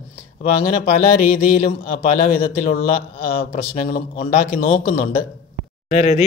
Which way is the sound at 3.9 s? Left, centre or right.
Left.